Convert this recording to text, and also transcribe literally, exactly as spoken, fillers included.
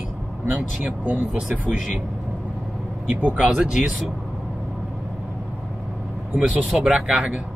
Não tinha como você fugir. E por causa disso, começou a sobrar carga.